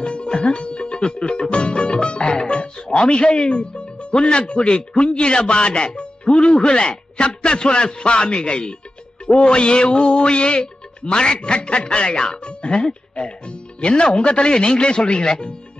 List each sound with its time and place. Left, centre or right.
0.0 s music: left
0.4 s speech: left